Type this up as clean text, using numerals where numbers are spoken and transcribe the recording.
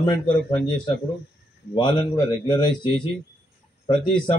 Government కొరకు పనిచేసినప్పుడు వాళ్ళని కూడా రెగ్యులరైజ్ చేసి ప్రతి.